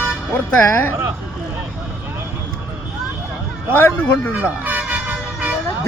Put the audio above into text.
ஒருத்தன் வாழ்ந்து கொண்டிருந்தான்.